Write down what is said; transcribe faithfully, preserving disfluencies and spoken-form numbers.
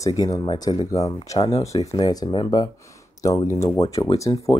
Again on my Telegram channel. So if not yet a member, don't really know what you're waiting for.